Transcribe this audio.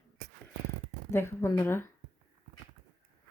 দেখো বন্ধুরা।